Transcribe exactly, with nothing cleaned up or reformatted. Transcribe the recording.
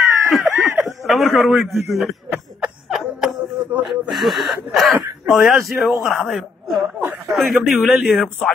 Ilaa markii hore way diiday. Odayaashii bay u qarxday. Markii gabdhihii wiilal yaryar ku soo.